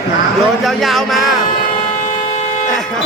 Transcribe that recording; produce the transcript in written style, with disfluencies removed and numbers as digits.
โยนยาวๆมา